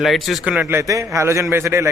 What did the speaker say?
Lights చూసుకున్నట్లయితే halogen based.